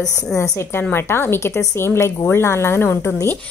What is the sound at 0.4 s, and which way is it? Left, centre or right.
A woman's voice, left.